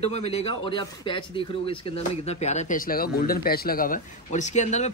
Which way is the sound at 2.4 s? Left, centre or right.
Centre.